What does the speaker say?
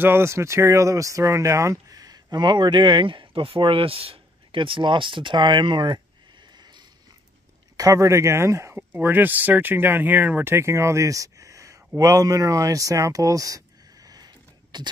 All this material that was thrown down, and what we're doing before this gets lost to time or covered again, we're just searching down here and we're taking all these well mineralized samples to